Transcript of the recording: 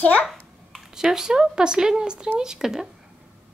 Все-все, последняя страничка, да?